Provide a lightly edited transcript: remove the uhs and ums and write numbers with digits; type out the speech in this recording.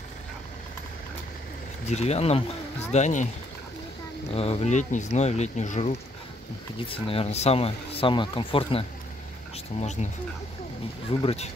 В деревянном здании в летний зной, в летнюю жару находиться, наверное, самое комфортное, что можно выбрать.